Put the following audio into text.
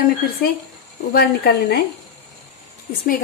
हमें फिर से उबाल निकाल लेना है। इसमें।